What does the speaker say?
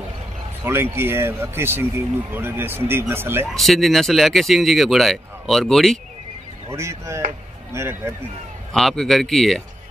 सोलंकी है, अखिल सिंह की घोड़े के सिंधी नस्ल है। सिंधी नस्ल है, अखिल सिंह जी के घोड़ा है। और घोड़ी? घोड़ी तो मेरे घर की है। आपके घर की है।